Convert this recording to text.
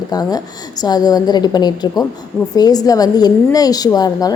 இருக்காங்க. ஸோ அது வந்து ரெடி பண்ணிகிட்ருக்கோம். உங்கள் ஃபேஸில் வந்து என்ன இஷ்யூவாக இருந்தாலும்.